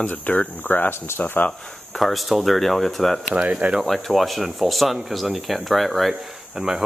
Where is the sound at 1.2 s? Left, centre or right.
Left.